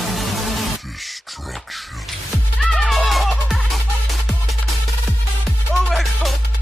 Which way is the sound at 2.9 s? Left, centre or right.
Centre.